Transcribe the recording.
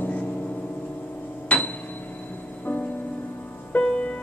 (no speech)